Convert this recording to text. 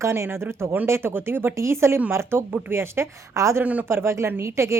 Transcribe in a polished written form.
ಏನಾದರೂ ತೊಗೊಂಡೇ ತೊಗೋತೀವಿ. ಬಟ್ ಈ ಸಲ ಮರ್ತೋಗ್ಬಿಟ್ವಿ ಅಷ್ಟೇ. ಆದ್ರೂ ಪರವಾಗಿಲ್ಲ, ನೀಟಾಗೆ.